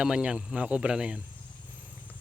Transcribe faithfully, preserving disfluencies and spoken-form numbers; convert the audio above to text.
Laman niyang mga kobra na yan.